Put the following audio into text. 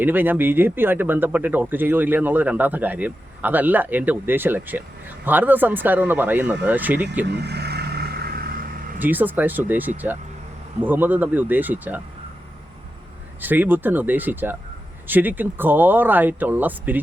Anyway, ഞാൻ BJPയുമായിട്ട് ബന്ധപ്പെട്ടിട്ട് work ചെയ്യുമോ ഇല്ലേ എന്നുള്ളത് രണ്ടാമത്തെ കാര്യം. അതല്ല എന്റെ ഉദ്ദേശ ലക്ഷ്യം. ഭാരത സംസ്കാരം എന്ന് പറയുന്നത് ശരിക്കും ജീസസ് ക്രൈസ്റ്റ് ഉദ്ദേശിച്ച, മുഹമ്മദ് നബി ഉദ്ദേശിച്ച, ശ്രീബുദ്ധൻ ഉദ്ദേശിച്ച ശരിക്കും കോറായിട്ടുള്ള.